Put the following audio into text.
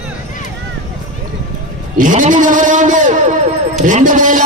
8వ రౌండ్ 2000.